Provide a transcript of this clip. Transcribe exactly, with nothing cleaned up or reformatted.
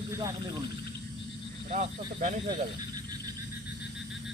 দুটো আগুনে করলি, এটা আস্তে আস্তে ভ্যানিশ হয়ে যাবে।